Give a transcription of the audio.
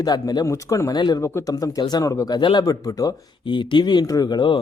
ಇದಾದ್ಮೇಲೆ ಮುಚ್ಕೊಂಡು ಮನೇಲಿ ಇರಬೇಕು, ತಮ್ಮ ತಮ್ಮ ಕೆಲಸ ನೋಡಬೇಕು. ಅದೆಲ್ಲ ಬಿಟ್ಬಿಟ್ಟು ಈ ಟಿವಿ ಇಂಟರ್ವ್ಯೂಗಳು.